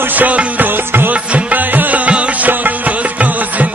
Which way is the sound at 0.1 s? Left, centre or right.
Right.